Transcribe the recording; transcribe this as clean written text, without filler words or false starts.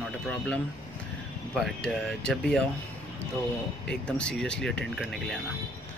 Not a problem, but जब भी आओ तो एकदम सीरियसली अटेंड करने के लिए आना।